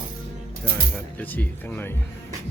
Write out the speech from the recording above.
ใช่ครับจะฉีกข้างใน